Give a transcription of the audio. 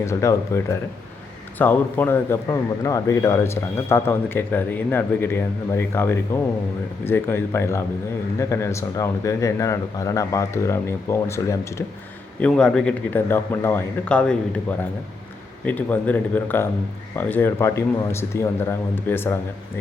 சொல்லிட்டு அவர் போயிட்டாரு. ஸோ அவர் போனதுக்கப்புறம் பார்த்தீங்கன்னா அட்வொகேட்டை வர வச்சுறாங்க. தாத்தா வந்து கேட்குறாரு, என்ன அட்வொகேட் இந்த மாதிரி காவேரிக்கும் விஜய்க்கும் இது பண்ணிடலாம் அப்படின்னு. என்ன கண்ணு சொல்கிறேன், அவனுக்கு தெரிஞ்ச என்ன நடக்கும், அதெல்லாம் நான் பார்த்துக்கிறேன், நீங்கள் போங்கன்னு சொல்லி அனுப்பிச்சிட்டு இவங்க அட்வொகேட் கிட்ட டாக்குமெண்ட்லாம் வாங்கிட்டு காவேரி வீட்டுக்கு வராங்க. வீட்டுக்கு வந்து ரெண்டு பேரும் விஜயோட பாட்டியும் சித்தியும் வந்துடுறாங்க. வந்து பேசுகிறாங்க.